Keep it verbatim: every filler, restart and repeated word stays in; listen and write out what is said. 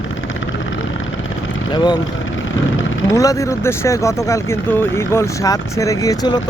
এবং মুলাদির উদ্দেশ্যে গতকাল কিন্তু ইগল সাত ছেড়ে গিয়েছিল।